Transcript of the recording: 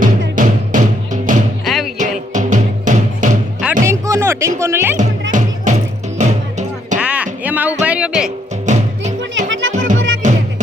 આવી ગયો. આ ટિંકુનું લે. હા, એમાં ઉભા રહ્યો બે. ટિંકુને ખાટલા પર ઉભો રાખી દે.